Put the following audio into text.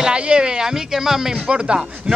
La lleve, a mí que más me importa. No.